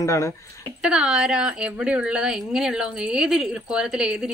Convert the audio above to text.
ഇട്ടത് ആരാ, എവിടെയുള്ളതാ, എങ്ങനെയുള്ള, ഏത് കോലത്തിൽ ഏത്.